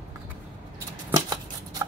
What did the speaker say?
(no speech)